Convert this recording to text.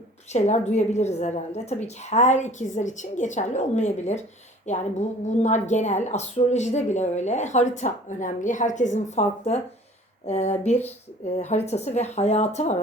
şeyler duyabiliriz herhalde. Tabii ki her ikizler için geçerli olmayabilir. Yani bunlar genel, astrolojide bile öyle. Harita önemli. Herkesin farklı bir haritası ve hayatı var.